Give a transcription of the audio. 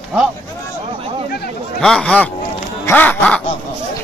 হ্যাঁ হ্যাঁ হ্যাঁ হ্যাঁ।